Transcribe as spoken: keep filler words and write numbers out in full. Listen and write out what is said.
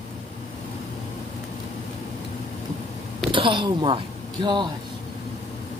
Oh my gosh.